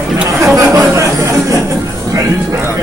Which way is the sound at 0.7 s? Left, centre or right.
Right.